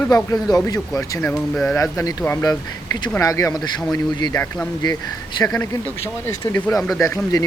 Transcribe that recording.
অভিভাবকরা কিন্তু অভিযোগ করছেন এবং রাজধানীতেও আমরা কিছুক্ষণ আগে আমাদের সময় নিউজে দেখলাম যে সেখানে কিন্তু সময় নিউজ 24 আমরা দেখলাম যে।